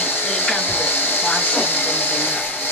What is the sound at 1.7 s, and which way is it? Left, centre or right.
Speech, left.